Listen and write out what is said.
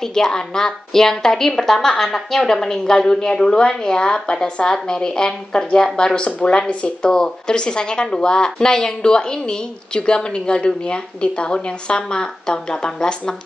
Tiga anak. Yang tadi pertama anaknya udah meninggal dunia duluan ya pada saat Mary Ann kerja baru sebulan di situ. Terus sisanya kan dua. Nah, yang dua ini juga meninggal dunia di tahun yang sama, tahun 1867.